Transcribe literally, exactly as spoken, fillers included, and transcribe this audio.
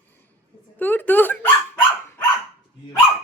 দূর দূর।